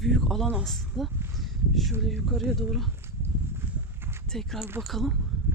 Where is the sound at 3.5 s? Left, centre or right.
Right.